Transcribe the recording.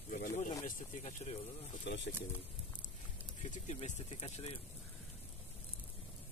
Küçük hocam estetiği kaçırıyor değil mi? Fotoğraf çekelim. Küçük değil, estetiği kaçırıyor.